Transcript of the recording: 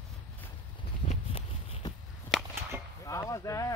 Šabas.